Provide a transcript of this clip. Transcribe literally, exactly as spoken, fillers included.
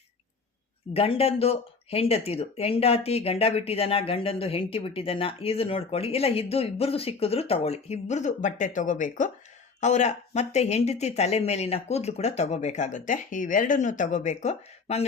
ಗಂಡಂದು ಹೆಂಡತಿದು, ಹೆಂಡತಿ ಗಂಡ ಬಿಟ್ಟಿದ್ದಾನ, ಗಂಡಂದು ಹೆಂಡತಿ ಬಿಟ್ಟಿದ್ದಾನ, ಇದು ನೋಡ್ಕೊಳ್ಳಿ. ಇಲ್ಲ ಇದ್ದು ಇಬ್ಬರದು ಸಿಕ್ಕಿದ್ರು ತಗೊಳ್ಳಿ, ಇಬ್ಬರದು ಬಟ್ಟೆ ತಗೋಬೇಕು. ಅವರ ಮತ್ತು ಹೆಂಡತಿ ತಲೆ ಮೇಲಿನ ಕೂದಲು ಕೂಡ ತಗೋಬೇಕಾಗುತ್ತೆ. ಇವೆರಡನ್ನು ತಗೋಬೇಕು. ಮಂಗಳ.